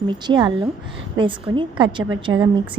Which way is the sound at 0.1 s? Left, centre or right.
Centre.